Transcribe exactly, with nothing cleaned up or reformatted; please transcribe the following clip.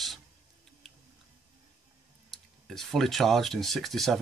It's fully charged in sixty-seven.